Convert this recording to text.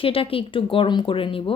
সেটাকে একটু গরম করে নিব।